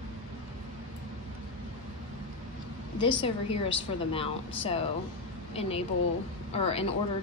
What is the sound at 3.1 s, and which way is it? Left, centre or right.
A woman's voice, centre.